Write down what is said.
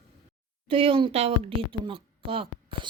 Ito yung tawag dito na cock.